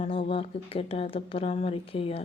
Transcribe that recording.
வாக்குக்கெட்டாத பராமரிக்கையால்.